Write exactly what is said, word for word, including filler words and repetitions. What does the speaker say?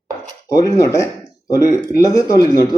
തോലിരുന്നോട്ടെ, തോല് ഉള്ളത് തോലിരുന്നോട്ടെ.